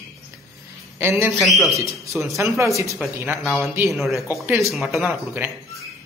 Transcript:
And then sunflower seeds. So sunflower seeds பார்த்தீங்கன்னா நான் வந்து என்னோட காக்டெயில்ஸ்க்கு மட்டும் தான் நான் கொடுக்குறேன்.